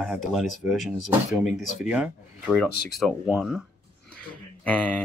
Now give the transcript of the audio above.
I have the latest version as of filming this video, 3.6.1. And